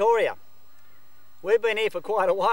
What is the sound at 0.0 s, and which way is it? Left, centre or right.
Speech, centre.